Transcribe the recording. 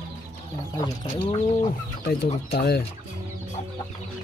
Cái ô, cái tôi ta đây.